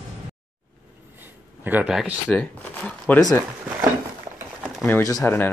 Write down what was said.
I got a package today. What is it? I mean, we just had an